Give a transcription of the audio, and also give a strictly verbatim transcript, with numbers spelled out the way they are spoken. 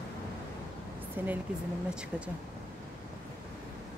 Senelik izinimle çıkacağım.